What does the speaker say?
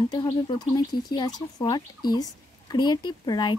জানতে হবে প্রথমে কি কি আছে। What is creative writing?